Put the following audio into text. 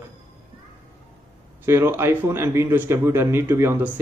So your iPhone and Windows computer need to be on the